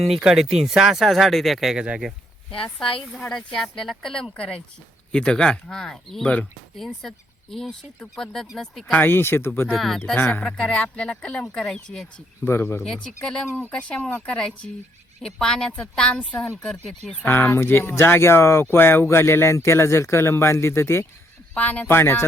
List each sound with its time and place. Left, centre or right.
0.0 s speech: centre
1.7 s speech: centre
3.2 s a woman's voice: centre
6.2 s a woman's voice: centre
6.7 s a woman's voice: centre
8.9 s speech: left
9.7 s a woman's voice: centre
12.5 s speech: left
12.8 s a woman's voice: centre
13.5 s a woman's voice: left; by 17.2 s centre
17.2 s speech: left
21.5 s speech: centre
21.8 s speech: left